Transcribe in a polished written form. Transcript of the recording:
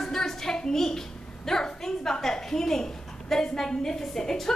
There's technique. There are things about that painting that is magnificent. It took